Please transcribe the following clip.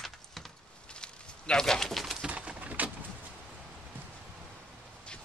Now go.